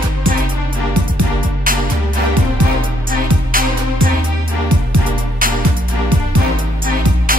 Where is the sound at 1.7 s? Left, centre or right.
Centre.